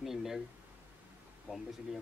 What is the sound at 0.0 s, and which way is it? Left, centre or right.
Speech, centre.